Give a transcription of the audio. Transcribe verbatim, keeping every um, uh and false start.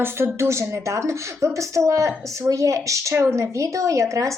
Просто дуже недавно випустила своє ще одне відео якраз.